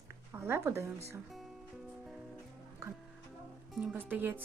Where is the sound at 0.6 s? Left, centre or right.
Right.